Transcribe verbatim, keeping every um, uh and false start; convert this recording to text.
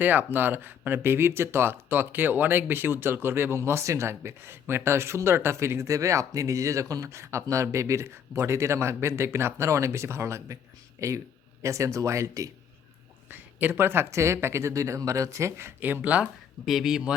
আপনার মানে বেবির যে ত্বক, ত্বককে অনেক বেশি উজ্জ্বল করবে এবং মসৃণ রাখবে এবং একটা সুন্দর একটা ফিলিংস দেবে। আপনি নিজে যখন আপনার বেবির বডিতে এটা মাখবেন, দেখবেন আপনারও অনেক বেশি ভালো লাগবে এই এসেন্স ওয়াইল্ডটি। এরপরে থাকছে প্যাকেজের দুই নম্বরে হচ্ছে এমব্লা বেবি।